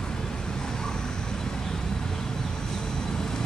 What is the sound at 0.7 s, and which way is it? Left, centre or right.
Vehicle, centre.